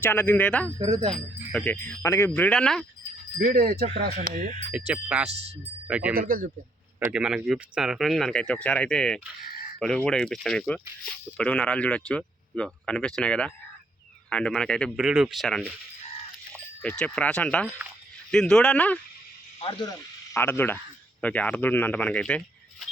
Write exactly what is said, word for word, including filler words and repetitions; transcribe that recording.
చాలా దీని లేదా? పెరుగుతాయి. ఓకే, మనకి బ్రీడ్ అన్న? Breed HF cross అనేది. HF cross, okay. అవతలకెళ్ళి చూపాను. ఓకే, మనకి చూపిస్తున్నారు ఫ్రెండ్స్. మనకైతే ఒకసారి అయితే పొడుగు కూడా చూపిస్తాను మీకు. పొడుగు నరాలు చూడొచ్చు, ఇగో కనిపిస్తున్నాయి కదా. అండ్ మనకైతే బ్రీడ్ చూపిస్తారండి. హెచ్ఎఫ్ క్రాస్ అంట. దీని దూడన్నా? ఆరు దూడాలు. ఆడదూడ, ఓకే, ఆడదూడ అంట మనకైతే.